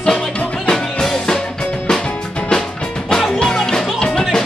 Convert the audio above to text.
So my company is. By one of the golf.